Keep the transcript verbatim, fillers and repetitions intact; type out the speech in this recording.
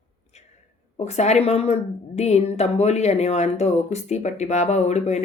ఒకసారి మహమ్మద్దీన్ తంబోలి అనే వానితో కుస్తీ పట్టి బాబా ఓడిపోయిన.